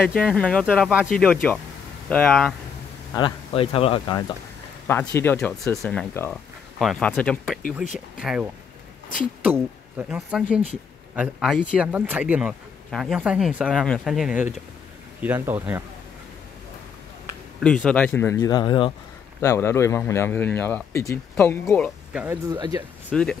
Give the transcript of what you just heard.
今天能够追到8769，对啊，好了，我也差不多，赶快走。8769次是那个后来发车将北回线开往七堵，对，用3700，R173单踩点了，想用3712秒3069，皮蛋豆藤呀，绿色带行人机的，在我的瑞芳红娘已经通过了，赶快支持再见，10点。